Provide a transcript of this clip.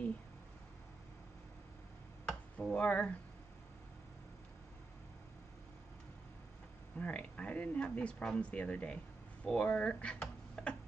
4. All right, I didn't have these problems the other day. 4.